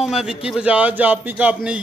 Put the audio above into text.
मैं विक्की बजाज आप ही का अपने।